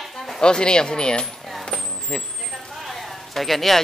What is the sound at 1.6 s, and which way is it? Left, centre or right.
Vehicle, left.